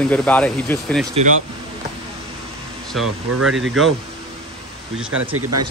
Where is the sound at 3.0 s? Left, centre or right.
Right.